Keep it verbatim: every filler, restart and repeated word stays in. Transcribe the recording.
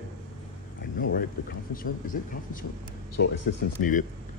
I know, right? The conference room? Is it conference room? So assistance needed.